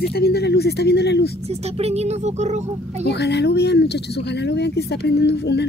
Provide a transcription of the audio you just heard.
Se está viendo la luz, se está viendo la luz. Se está prendiendo un foco rojo allá. Ojalá lo vean, muchachos, ojalá lo vean que se está prendiendo una